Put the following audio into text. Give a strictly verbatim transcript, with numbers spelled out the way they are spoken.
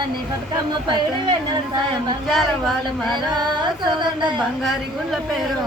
నీ బతుకమ్మ పైడి వెన్నెల సాయ ముత్యాల వాళ్ళు మాల సోదండ బంగారి గుళ్ళ పేరు.